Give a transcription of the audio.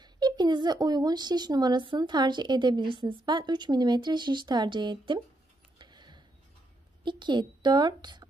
İpinize uygun şiş numarasını tercih edebilirsiniz. Ben 3 mm şiş tercih ettim. 2, 4,